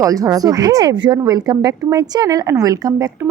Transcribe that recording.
জল ঝরাতে। Hey everyone, welcome back to my channel and welcome back to.